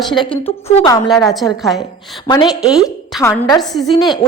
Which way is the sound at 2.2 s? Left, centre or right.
Centre.